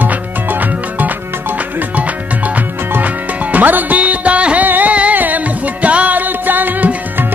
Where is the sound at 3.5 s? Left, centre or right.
Right.